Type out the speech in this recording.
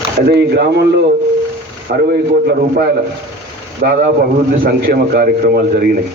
అయితే ఈ గ్రామంలో 60 కోట్ల రూపాయల దాదాపు అభివృద్ధి సంక్షేమ కార్యక్రమాలు జరిగినాయి.